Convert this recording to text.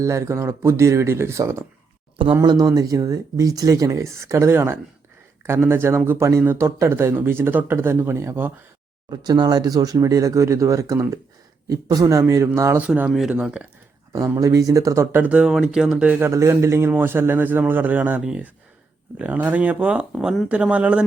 എല്ലാവർക്കും നമ്മുടെ പുതിയൊരു വീഡിയോയിലേക്ക് സ്വാഗതം. അപ്പോൾ നമ്മളിന്ന് വന്നിരിക്കുന്നത് ബീച്ചിലേക്കാണ് ഗൈസ്, കടൽ കാണാൻ. കാരണം എന്താ വെച്ചാൽ നമുക്ക് പണി ഇന്ന് തൊട്ടടുത്തായിരുന്നു, ബീച്ചിന്റെ തൊട്ടടുത്തായിരുന്നു പണി. അപ്പോൾ കുറച്ച് നാളായിട്ട് സോഷ്യൽ മീഡിയയിലൊക്കെ ഒരു ഇത് വരക്കുന്നുണ്ട്, ഇപ്പോൾ സുനാമി വരും, നാളെ സുനാമി വരും എന്നൊക്കെ. അപ്പോൾ നമ്മൾ ബീച്ചിന്റെ എത്ര തൊട്ടടുത്ത് പണിക്ക് വന്നിട്ട് കടൽ കണ്ടില്ലെങ്കിൽ മോശമല്ലെന്ന് വെച്ചാൽ നമ്മൾ കടൽ കാണാൻ ഇറങ്ങി. കടൽ കാണാൻ ഇറങ്ങിയപ്പോൾ വൻ തിരമാലകൾ തന്നെ.